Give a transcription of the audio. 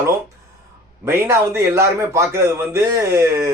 மெயினாக வந்து எல்லாருமே பார்க்குறது வந்து.